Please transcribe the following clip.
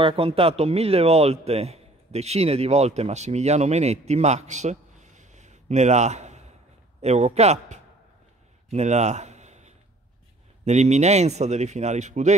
Raccontato mille volte, decine di volte Massimiliano Menetti, Max, nella Eurocup, nell'imminenza delle finali scudetto.